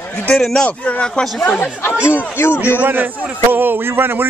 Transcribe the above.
You did enough. I got a question for you. You did running. Oh, you running? What